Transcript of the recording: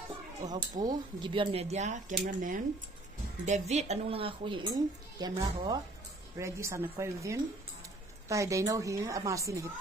U Haopu, Gibeon Media, cameraman. David, anung langa khu hi in, camera ho ready sa na koi uvin. Tua hi Deino hi, ama sin ahi.